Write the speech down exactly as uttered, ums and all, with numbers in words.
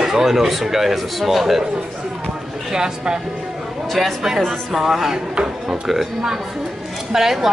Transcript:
All I know is some guy has a small head. Jasper. Jasper has a small head. Okay. But I love.